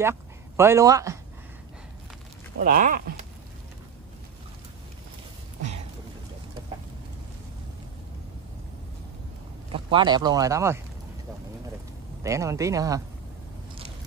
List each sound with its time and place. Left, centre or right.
0.0 s a man's voice: centre
2.6 s speech: right
9.7 s speech: centre
12.2 s a man's voice: centre